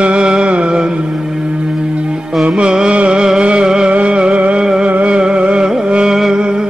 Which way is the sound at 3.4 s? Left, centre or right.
Right.